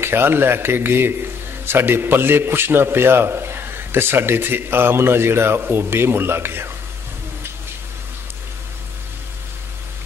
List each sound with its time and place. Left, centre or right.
0.0 s a man's voice: right